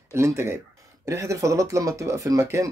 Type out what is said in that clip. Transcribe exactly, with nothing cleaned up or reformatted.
اللي انت جايبه. ريحه الفضلات لما بتبقى في المكان.